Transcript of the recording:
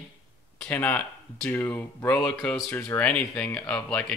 Cannot do roller coasters or anything of like